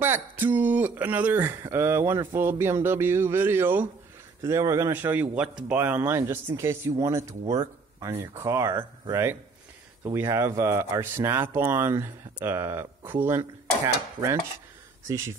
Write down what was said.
Back to another wonderful BMW video. Today we're going to show you what to buy online, just in case you wanted to work on your car, right? So we have our Snap-on coolant cap wrench. See, she